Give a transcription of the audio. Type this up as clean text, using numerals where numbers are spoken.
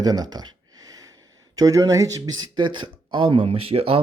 Neden atar? Çocuğuna hiç bisiklet almamış,